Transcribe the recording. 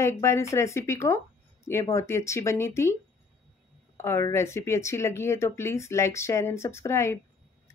एक बार इस रेसिपी को, ये बहुत ही अच्छी बनी थी। और रेसिपी अच्छी लगी है तो please like, share and subscribe.